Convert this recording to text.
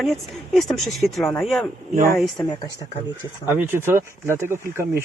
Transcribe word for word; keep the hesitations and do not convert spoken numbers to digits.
Koniec. Jestem prześwietlona. Ja, ja jestem jakaś taka, wiecie co. A wiecie co? Dlatego kilka miesięcy.